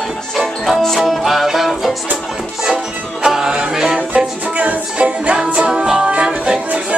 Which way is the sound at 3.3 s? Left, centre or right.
Centre.